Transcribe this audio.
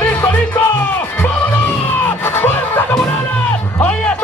¡Listo, listo! ¡Vámonos! ¡Fuerza, Caporales! Ahí está.